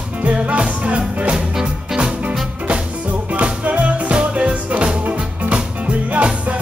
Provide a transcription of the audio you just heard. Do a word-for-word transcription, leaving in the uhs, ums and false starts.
Careless laughing. So my girl, so let's go. We are.